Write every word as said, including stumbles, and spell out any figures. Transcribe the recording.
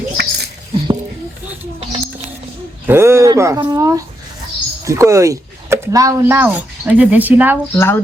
হে বা, কি কই? লাউ লাউ, ওই যে দেশি লাউ। লাউ।